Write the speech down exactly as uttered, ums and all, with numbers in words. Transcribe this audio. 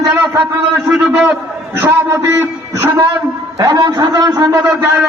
জেলা ছাত্র দলের সুযোগ্য সভাপতি সুমন এবং সাধারণ সম্পাদক।